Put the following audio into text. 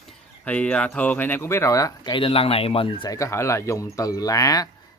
Thì thường thì anh em cũng biết rồi đó, cây đinh lăng này mình sẽ có thể là dùng từ lá.